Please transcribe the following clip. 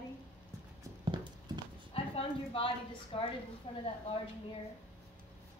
I found your body discarded in front of that large mirror.